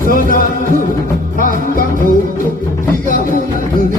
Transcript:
서남부 방방곡곡 비가 오나 눈이.